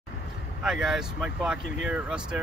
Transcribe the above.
Hi guys, Mike Plotkin here at Rustair